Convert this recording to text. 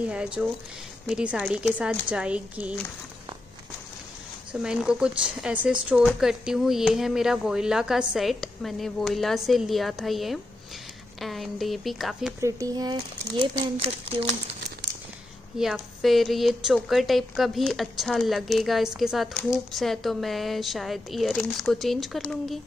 है जो मेरी साड़ी के साथ जाएगी। सो मैं इनको कुछ ऐसे स्टोर करती हूँ। ये है मेरा वोइला का सेट, मैंने वोइला से लिया था ये, एंड ये भी काफ़ी प्रिटी है, ये पहन सकती हूँ या फिर ये चोकर टाइप का भी अच्छा लगेगा। इसके साथ हुप्स है तो मैं शायद इयररिंग्स को चेंज कर लूँगी।